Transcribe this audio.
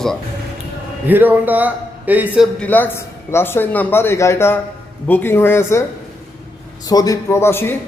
Hero Honda HF deluxe, রাজশাহীর number. এই গাড়িটা বুকিং হয়েছে সৌদি প্রবাসী।